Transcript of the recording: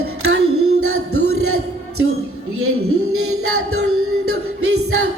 കണ്ടതുരച്ചു എന്നിലതുണ്ടു visa.